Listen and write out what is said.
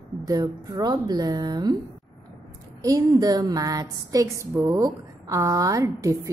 The problem in the maths textbook are difficult.